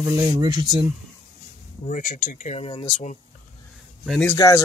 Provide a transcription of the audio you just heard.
Chevrolet in Richardson. Richard took care of me on this one. Man, these guys